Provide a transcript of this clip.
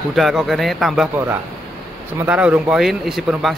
Budal kok kene tambah apa ora? Sementara urung poin, isi penumpang.